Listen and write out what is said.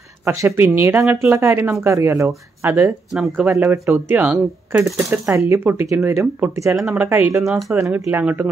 പക്ഷെ പിന്നീട് അങ്ങോട്ടുള്ള കാര്യം നമുക്കറിയാലോ, അത് നമുക്ക് വല്ല വെട്ടോത്തിയോ ഒക്കെ എടുത്തിട്ട് തല്ലി പൊട്ടിക്കേണ്ടി വരും. പൊട്ടിച്ചാലും നമ്മുടെ കയ്യിലൊന്നും ആ സാധനം കിട്ടില്ല, അങ്ങോട്ടും.